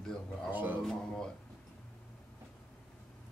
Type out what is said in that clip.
Death with all of my heart.